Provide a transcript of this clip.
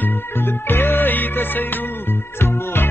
ልበይ ተሰይሩ ጽምዋ።